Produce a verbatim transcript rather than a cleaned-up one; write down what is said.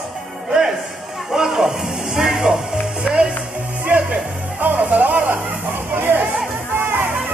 Tres, cuatro, cinco, seis, siete. Vámonos a la barra. Vamos por diez.